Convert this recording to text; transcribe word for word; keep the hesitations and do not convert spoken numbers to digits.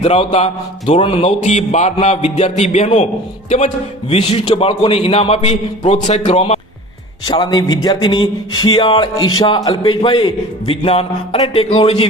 ધરાવતા ધોરણ નવથી બારના વિદ્યાર્થી બહેનો તેમજ વિશિષ્ટ બાળકોને ઇનામ આપી પ્રોત્સાહિત કરવામાં. શાળાની વિદ્યાર્થીની શિયાળ ઈશા અલ્પેશભાઈએ વિજ્ઞાન અને ટેકનોલોજી.